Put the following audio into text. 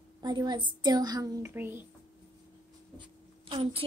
But he was still hungry. And